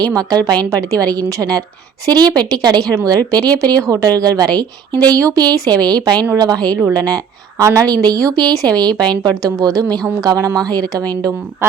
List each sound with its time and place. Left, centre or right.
0.2 s speech: right
0.7 s a woman's voice: right
2.0 s speech: right
3.0 s a woman's voice: right
4.2 s speech: right
5.1 s speech: right
6.3 s a woman's voice: right
7.6 s a woman's voice: right
8.7 s a woman's voice: right
9.4 s a woman's voice: right